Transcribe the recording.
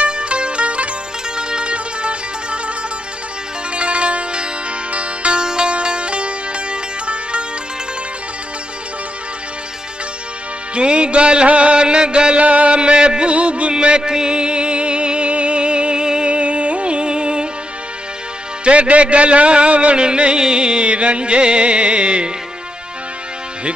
توں ڳالھا نہ ڳالھا محبوب میکوں، تیݙے ڳالھاوݨ نہیں رنجے۔